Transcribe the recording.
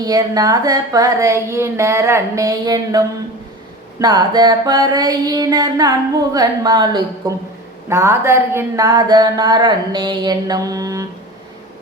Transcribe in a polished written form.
நாத பறையினர் அன்னே என்னும் நாத பறையினர் நான்முகன் மாலுக்கும் நாதர் நாதனார் அன்னே என்னும்.